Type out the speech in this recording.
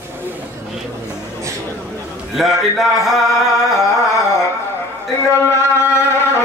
La ilaha illallah.